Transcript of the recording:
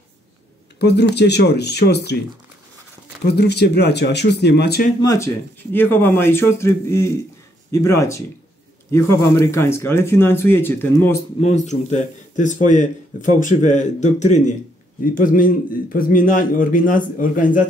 Pozdrówcie siostry. Pozdrówcie bracia. A sióstr nie macie? Macie. Jehowa ma i siostry, i braci. Jehowa amerykańska, ale finansujecie ten monstrum, te swoje fałszywe doktryny. I pozmienianie organizacja.